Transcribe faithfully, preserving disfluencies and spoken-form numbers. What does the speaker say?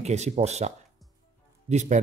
Si possa disperdere.